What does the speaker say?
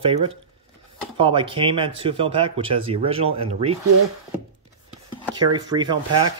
Favorite. Followed by Candyman 2 film pack, which has the original and the requel. Carrie free film pack.